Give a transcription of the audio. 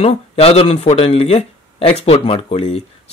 ಯಾವ್ದಾದ್ರು ಒಂದು ಫೋಟೋ ಇಲ್ಲಿಗೆ ಎಕ್ಸ್ಪೋರ್ಟ್ ಮಾಡ್ಕೊಳ್ಳಿ.